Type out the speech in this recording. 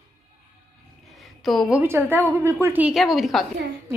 तो वो भी चलता है, वो भी बिल्कुल ठीक है, वो भी दिखाती हूँ।